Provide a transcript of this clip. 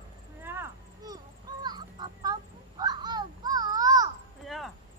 Yeah.